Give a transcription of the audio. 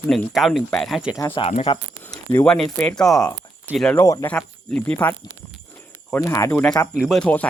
19185753 นะครับ หรือว่าในเฟซก็จิรโรจน์นะครับหลิมพิพัฒน์ ค้นหาดูนะครับ หรือเบอร์โทร